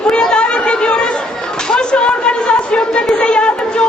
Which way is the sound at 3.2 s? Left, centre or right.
Left.